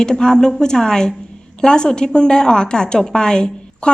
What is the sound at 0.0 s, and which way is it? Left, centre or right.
A woman's voice, centre.